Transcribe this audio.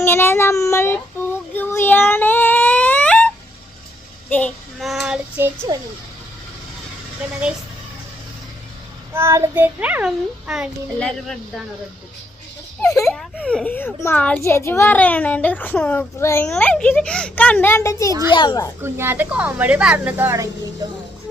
അങ്ങനെ നമ്മൾ പോകുകയാണ്. ദേ, മാളു ചേച്ചി വന്നു. മാളു ചേച്ചിയാണ്. എല്ലാരും റെഡാണ്, റെഡ്. മാളു ചേച്ചി പറയണ എന്റെ കോപ്രായങ്ങളെനിക്ക് കണ്ട് കണ്ട് ചിരിയാവാ. കുഞ്ഞാത്ത കോമഡി പറഞ്ഞു തുടങ്ങിട്ടോ.